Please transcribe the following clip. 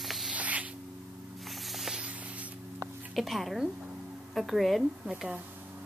A pattern, a grid, like a